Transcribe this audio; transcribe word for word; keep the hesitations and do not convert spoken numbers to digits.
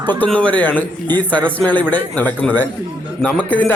മുപ്പത്തൊന്ന് വരെയാണ് ഈ സരസ് മേള ഇവിടെ നടക്കുന്നത്. നമുക്കിതിന്റെ.